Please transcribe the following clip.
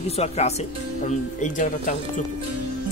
কিছু একটা আছে, কারণ এই জায়গাটা।